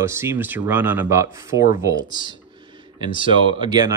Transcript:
Seems to run on about 4 volts. And so again,